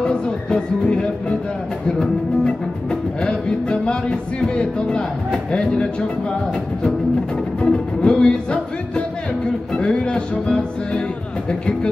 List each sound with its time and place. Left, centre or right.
0.0 s speech: centre
2.0 s music: centre
7.6 s music: centre